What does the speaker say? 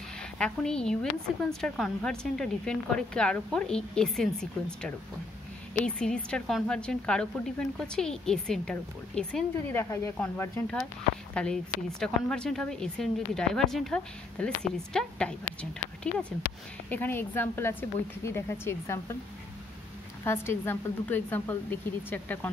এখন এই UN সিকোয়েন্সটার কনভার্জেন্টটা depend করে কার উপর? এই এসএন সিকোয়েন্সটার উপর। এই সিরিজটার কনভার্জেন্ট কার উপর ডিপেন্ড করছে? এই এসএনটার উপর। এসএন যদি দেখা যায় কনভার্জেন্ট হয়, তাহলে সিরিজটা কনভার্জেন্ট হবে। এসএন যদি ডাইভার্জেন্ট হয়, তাহলে সিরিজটা ডাইভার্জেন্ট হবে, ঠিক আছে? এখানে এক্সাম্পল আছে, বই থেকেই দেখাচ্ছি example. First example, দুটো এক্সাম্পল দেখিয়ে দিচ্ছি, একটা।